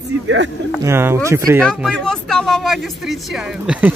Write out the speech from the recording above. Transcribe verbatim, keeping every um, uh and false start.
Себя. А, очень приятно. Всегда моего стола Ваню встречаю.